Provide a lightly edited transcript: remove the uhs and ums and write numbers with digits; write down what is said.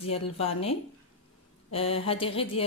ديال ال vanille، هذه غير ديال.